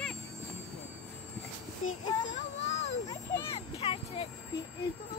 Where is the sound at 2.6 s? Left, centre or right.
Left.